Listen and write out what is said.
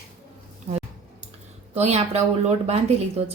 તો અહીંયા આપણે આવો લોટ બાંધી લીધો છે.